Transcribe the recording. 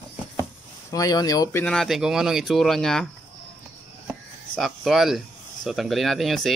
So ngayon, i-open na natin kung anong itsura niya sa actual. So tanggalin natin yung seal.